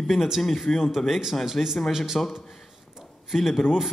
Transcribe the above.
Ich bin ja ziemlich viel unterwegs, habe ich das letzte Mal schon gesagt. Viele Berufe.